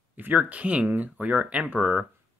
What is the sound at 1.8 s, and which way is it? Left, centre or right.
Speech, centre.